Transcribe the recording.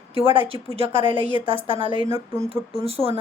की वडाची पूजा करायला येत असताना लय नटून थुटून सोनं.